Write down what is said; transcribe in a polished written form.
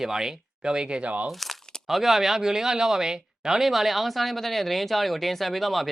ဖြစ်ပါတယ်ပြောပေးခဲ့ကြပါဦး။ဟုတ်ကဲ့ပါဗျာ၊ဗီဒီယိုလေးကလောက်ပါမယ်။နောက်နေ့မှလည်းအားကစားနဲ့ပတ်သက်တဲ့သတင်းအကြောင်းတွေကိုတင်ဆက်ပေးတော့မှာဖြစ်။